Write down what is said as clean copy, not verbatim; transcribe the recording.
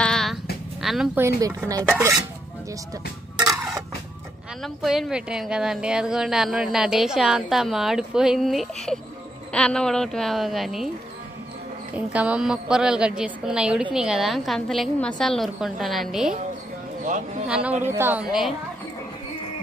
అన్నం పొయ్యిని పెట్టుకున్నా ఇప్పుడే జస్ట్ అన్నం పొయ్యిని పెట్టాను కదండి. అదిగోండి అన్నం నా డేషా అంతా మాడిపోయింది. అన్నం ఉడకటమేమో కానీ. ఇంకా అమ్మమ్మ కూరగాయలు కట్ చేసుకుంది, నా ఉడికినాయి కదా, ఇంకా అంతలేక మసాలా నూరుకుంటానండి. అన్నం ఉడుకుతూ ఉంది.